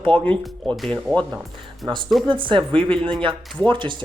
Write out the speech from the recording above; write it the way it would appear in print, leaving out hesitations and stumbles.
Доповнюють один одного. Наступне — це вивільнення творчості.